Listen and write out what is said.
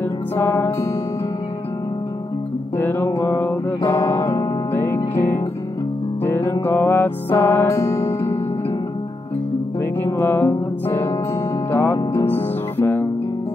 In time, in a world of our own making, didn't go outside, making love until darkness fell.